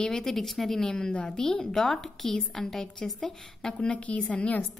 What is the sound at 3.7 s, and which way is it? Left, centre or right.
Speech, left.